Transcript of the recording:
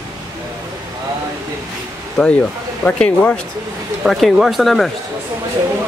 Tá aí, ó. Pra quem gosta, né, mestre?